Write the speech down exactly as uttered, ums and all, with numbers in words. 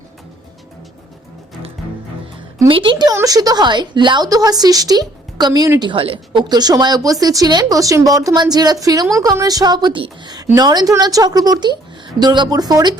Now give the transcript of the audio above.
মিটিংটি অনুষ্ঠিত হয় লাউদোহা সৃষ্টি কমিউনিটি হলে। উক্ত সময় উপস্থিত ছিলেন পশ্চিম বর্ধমান জেলা তৃণমূল কংগ্রেস সভাপতি নরেন্দ্রনাথ চক্রবর্তী, দুর্গাপুর ফরিদপুর।